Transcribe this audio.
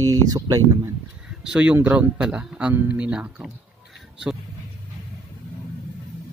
Supply naman. So yung ground pala ang ninakaw. So.